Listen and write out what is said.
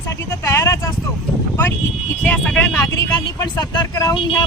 साठी तर तयारच असतो, पण इथल्या सगळ्या नागरिकांनी पण सतर्क राहून ह्या.